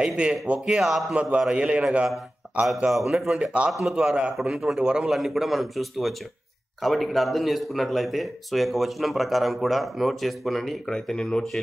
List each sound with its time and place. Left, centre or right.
0.0 s a man's voice: centre
2.9 s speech: centre
3.6 s a man's voice: right
4.4 s speech: centre
5.1 s speech: centre